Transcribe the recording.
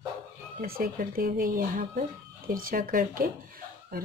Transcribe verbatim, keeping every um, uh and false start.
ऐसे करते हुए यहाँ पर तिरछा करके और।